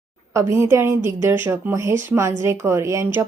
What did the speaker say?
अभिनेते आणि दिग्दर्शक महेश मांजरेकर यांच्या.